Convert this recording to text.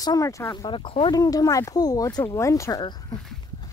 Summertime, but according to my pool, it's winter.